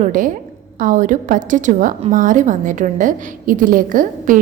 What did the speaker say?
ആ ഒരു പച്ചച്ചുവ മാറി വന്നിട്ടുണ്ട്. ഇതിലേക്ക്